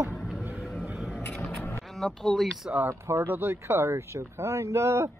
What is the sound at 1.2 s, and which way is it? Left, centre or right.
Vehicle, left.